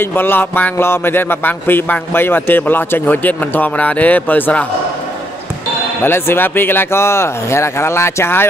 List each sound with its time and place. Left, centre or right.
0.0 s speech: left
6.0 s speech: left